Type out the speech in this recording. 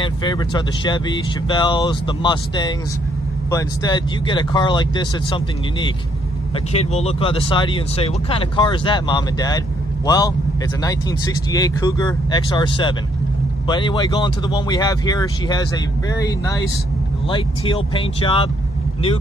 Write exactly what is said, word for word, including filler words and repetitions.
Favorites are the Chevy, Chevelles, the Mustangs, but instead you get a car like this, it's something unique. A kid will look by the side of you and say, what kind of car is that, Mom and Dad? Well, it's a nineteen sixty-eight Cougar X R seven. But anyway, going to the one we have here, she has a very nice light teal paint job, new